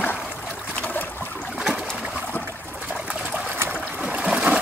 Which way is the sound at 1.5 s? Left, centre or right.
Centre.